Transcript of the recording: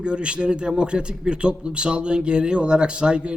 Görüşleri demokratik bir toplumsallığın gereği olarak saygıyla.